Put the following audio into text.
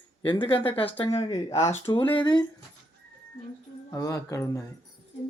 ఎందుకంత కష్టంగా? ఆ స్టూల్ ఏది? అదో అక్కడ ఉన్నది.